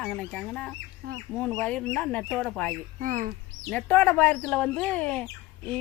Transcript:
அங்கனைக்கு அங்கனா 3 பயிர்னா நெட்டோட பாய். நெட்டோட பாயத்தில் வந்து.